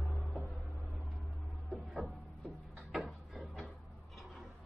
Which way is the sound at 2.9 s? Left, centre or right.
Centre.